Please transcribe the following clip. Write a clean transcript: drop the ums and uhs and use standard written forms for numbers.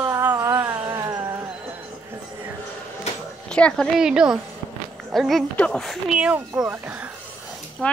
Jack, what are you doing? I don't feel good.